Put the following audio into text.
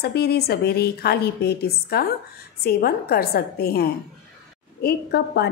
सवेरे सवेरे खाली पेट इसका सेवन कर सकते हैं। एक कप पानी।